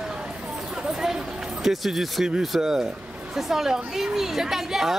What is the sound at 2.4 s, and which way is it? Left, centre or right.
A woman's voice, centre.